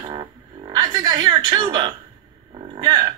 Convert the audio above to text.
I think I hear a tuba. Yeah.